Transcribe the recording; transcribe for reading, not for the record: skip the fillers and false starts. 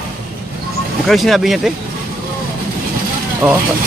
Magkano sinabi niya, te? Oo.